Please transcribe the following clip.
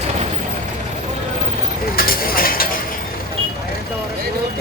అయ్యేంత వరకు.